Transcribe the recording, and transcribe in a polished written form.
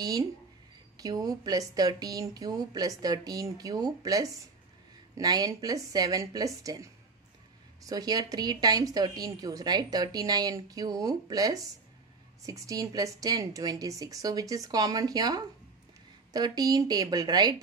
13q plus 13q plus 13q plus 9 plus 7 plus 10. So here 3 times 13 q's, right? 39q plus 16 plus 10, 26. So which is common here? 13 table, right?